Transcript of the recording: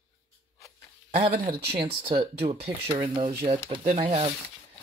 I haven't had a chance to do a picture in those yet, but then I have